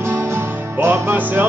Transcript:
Bought myself.